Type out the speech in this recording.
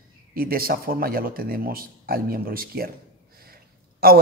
Y de esa forma ya lo tenemos al miembro izquierdo.